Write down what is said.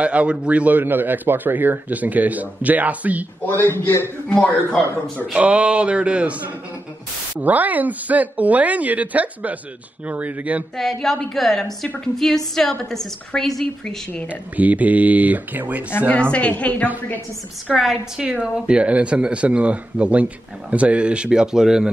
I would reload another Xbox right here, just in case. Yeah. JIC. Or they can get Mario Kart Home Circuit. Oh, there it is. Ryan sent Lanyard a text message. You want to read it again? Said, y'all be good. I'm super confused still, but this is crazy appreciated. PP. I can't wait to I'm going to say, hey, don't forget to subscribe too. Yeah, and then send the link and say it should be uploaded in the